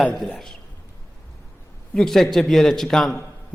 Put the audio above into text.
Geldiler. Yüksekçe bir yere çıkan.